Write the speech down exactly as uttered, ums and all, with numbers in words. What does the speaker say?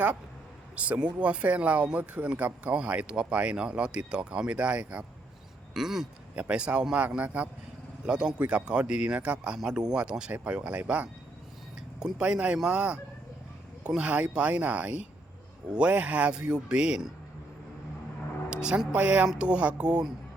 ครับ สมมุติว่าแฟนเราเมื่อคืนครับเขาหายตัวไปเนาะเราติดต่อเขาไม่ได้ครับ อืม อย่าไปเศร้ามากนะครับ เราต้องคุยกับเขาดีๆนะครับอ่ะมาดูว่าต้องใช้ประโยคอะไรบ้าง คุณไปไหนมา คุณหายไปไหน Where have you been? ฉันพยายามโทรหาคุณ